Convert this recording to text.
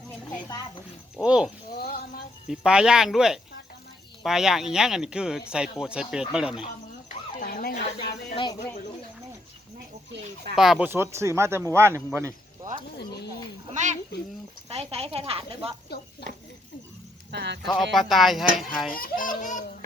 โอ้ มีปลาย่างด้วย ปลาย่างอีหยังอันนี้คือใส่โปดใส่เป็ดมาแล้วนี่ ไม่ โอเค ปลาบ่สดซื้อมาแต่เมื่อวานนี่ผมบ่นี่ เอามา ใส่ถาดเลยบ่ เขาเอาปลาตายให้ เออ